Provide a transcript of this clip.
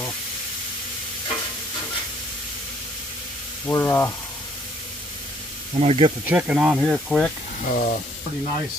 I'm gonna get the chicken on here quick. Pretty nice.